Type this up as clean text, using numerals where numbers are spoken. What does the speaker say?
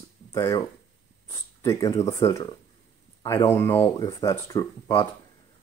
They stick into the filter. I don't know if that's true, but